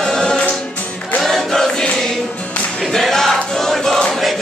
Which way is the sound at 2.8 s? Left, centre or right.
Centre.